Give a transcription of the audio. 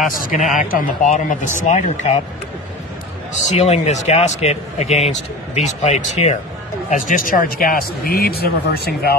Gas is going to act on the bottom of the slider cup, sealing this gasket against these pipes here. As discharge gas leaves the reversing valve,